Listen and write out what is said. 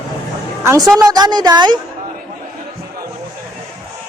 Ang sunod ani day?